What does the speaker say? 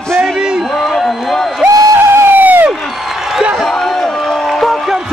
Baby! Woo! Fuck, I'm